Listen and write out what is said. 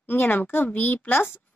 இங்கே நமக்கு v plus.